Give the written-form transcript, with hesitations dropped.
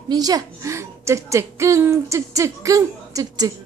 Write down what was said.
민슈야, 짹짹 끙 짹짹 끙 짹짹.